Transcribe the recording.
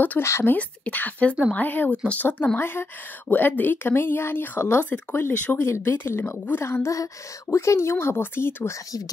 والحماس اتحفزنا معاها واتنشطنا معاها، وقد إيه كمان يعني خلصت كل شغل البيت اللي موجود عندها، وكان يومها بسيط وخفيف جدا.